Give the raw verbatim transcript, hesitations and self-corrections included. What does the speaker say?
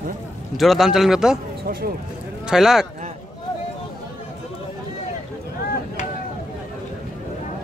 জোড়ার দাম চালেন কত? ছয় লাখ।